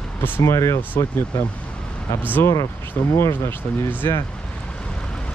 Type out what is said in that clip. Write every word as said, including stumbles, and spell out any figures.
Посмотрел сотни там обзоров, что можно, что нельзя.